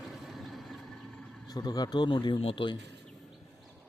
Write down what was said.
ছোটোখাটো নদীর মতোই।